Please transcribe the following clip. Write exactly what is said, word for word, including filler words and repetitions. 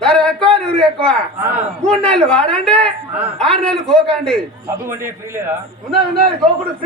ధర ఎక్కువ, నూరు ఎక్కువ. మూడు నెలలు వాడండి, ఆరు నెలలు గోకండి. సబ్బు కొంటే ఫ్రీ లేదా? ఉన్నది ఉన్నది, గోకుడు.